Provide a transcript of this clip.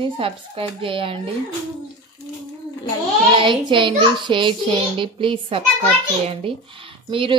Subscribe చేయండి, like చేయండి, share చేయండి, ప్లీజ్ సబ్స్క్రైబ్ చేయండి. మీరు.